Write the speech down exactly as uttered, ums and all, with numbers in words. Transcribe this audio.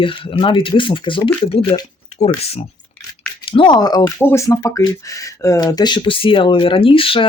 Навіть висновки зробити буде корисно. Ну, а в когось навпаки, е, те, що посіяли раніше,